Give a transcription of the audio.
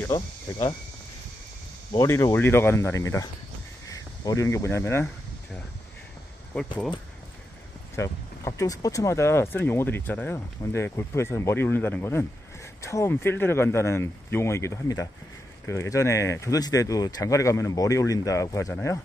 제가 머리를 올리러 가는 날입니다. 머리 올리는 게 뭐냐면은, 자, 골프. 자, 각종 스포츠마다 쓰는 용어들이 있잖아요. 근데 골프에서는 머리 올린다는 거는 처음 필드를 간다는 용어이기도 합니다. 그 예전에 조선시대에도 장가를 가면은 머리 올린다고 하잖아요.